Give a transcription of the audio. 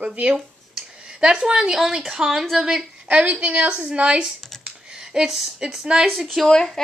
Review. That's one of the only cons of it. Everything else is nice. It's nice, secure.